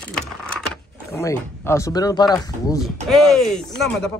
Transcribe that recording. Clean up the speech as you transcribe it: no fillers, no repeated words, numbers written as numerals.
Calma aí. Ó, sobrando parafuso. Ei! Não, mas dá pra...